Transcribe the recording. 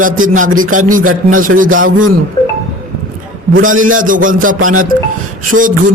नागरिकांनी घटनास्थळी धाव घेऊन बुडालेल्या दोघांचा पाण्यात शोध घेऊन.